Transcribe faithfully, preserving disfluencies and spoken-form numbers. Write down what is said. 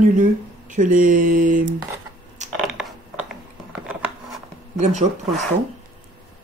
Granuleux que les Glam Shop pour l'instant.